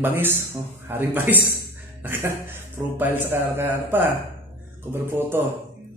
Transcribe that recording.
Bangis, oh, Haring Bangis. Naka-profile sa ano pa, cover photo.